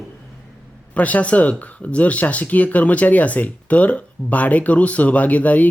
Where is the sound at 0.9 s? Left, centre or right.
Left.